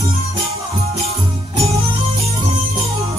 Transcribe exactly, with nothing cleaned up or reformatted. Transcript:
(no speech)